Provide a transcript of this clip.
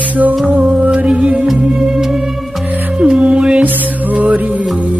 소리 물소리.